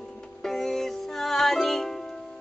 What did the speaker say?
草に。